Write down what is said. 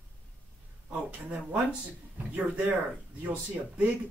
Oh, and then once you're there, you'll see a big